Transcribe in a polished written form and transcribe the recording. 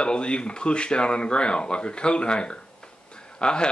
That you can push down on the ground like a coat hanger. I have.